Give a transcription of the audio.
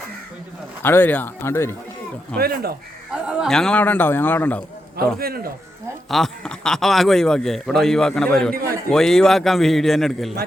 അവിടെ വരിക, അവിടെ വരും. ഞങ്ങളവിടെ ഉണ്ടാവും, ഞങ്ങളവിടെ ഉണ്ടാവും കേട്ടോ. ആ ഭാഗം ഒഴിവാക്കിയേ. ഇവിടെ ഒഴിവാക്കണ പരിപാടി, ഒഴിവാക്കാൻ വീഡിയോ തന്നെ എടുക്കില്ല.